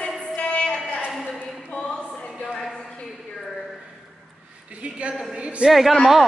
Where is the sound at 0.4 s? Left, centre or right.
Left.